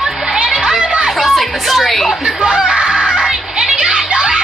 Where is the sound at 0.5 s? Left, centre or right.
Right.